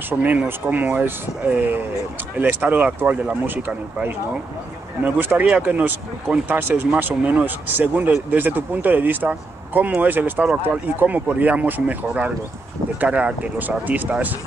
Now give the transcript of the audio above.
Más o menos cómo es el estado actual de la música en el país, ¿no? Me gustaría que nos contases más o menos, desde tu punto de vista, cómo es el estado actual y cómo podríamos mejorarlo de cara a que los artistas.